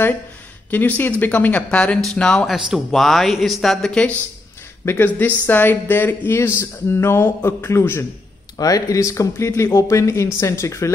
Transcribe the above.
Can you see it's becoming apparent now as to why is that the case? Because this side there is no occlusion, right? It is completely open in centric.